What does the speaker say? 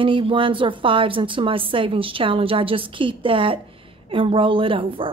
Any ones or fives into my savings challenge. I just keep that and roll it over.